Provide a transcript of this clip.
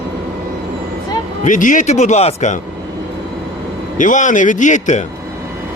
Від'їдьте, будь ласка. Іване, від'їдьте.